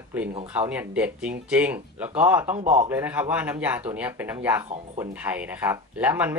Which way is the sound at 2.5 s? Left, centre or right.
Right.